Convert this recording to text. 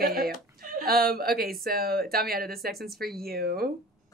Okay, so Damiano, this next one's for you.